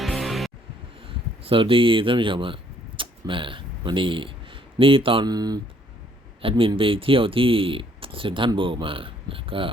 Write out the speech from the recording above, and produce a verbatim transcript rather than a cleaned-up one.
สวัสดีท่านผู้ชมอะ แหมวันนี้ นี่ตอน แอดมินไปเที่ยวที่เซ็นทรัลเวิลด์มานะก็